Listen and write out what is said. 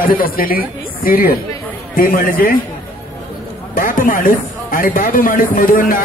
गाजत असलेली सिरियल ती म्हणजे बाप माणूस. आणि बाप माणूस मधून.